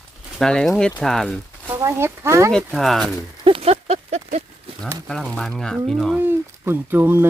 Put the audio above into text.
นั่นแหละเฮ็ดทาน เพราะว่าเฮ็ดทาน โอ้เฮ็ดทานนะกำลังบานงะพี่น้อง ปุ่นจุ่มหนึ่ง